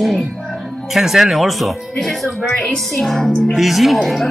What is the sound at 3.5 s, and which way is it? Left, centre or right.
Speech, centre.